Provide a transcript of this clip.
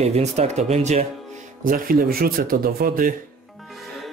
Więc tak to będzie. Za chwilę wrzucę to do wody.